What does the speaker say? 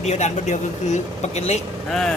เดียวดันแป๊บเดียวก็คือปะเก็ตเละ